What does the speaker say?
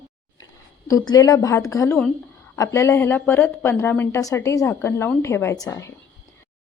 धुतलेला भात घालून आपल्याला ह्याला परत 15 मिनिटासाठी झाकण लावून ठेवायचं आहे.